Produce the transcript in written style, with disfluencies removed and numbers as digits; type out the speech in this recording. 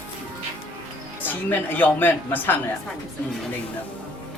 Si men, ayong men, masan ya. Ning na.